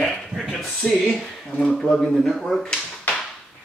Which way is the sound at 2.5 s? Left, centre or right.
Centre.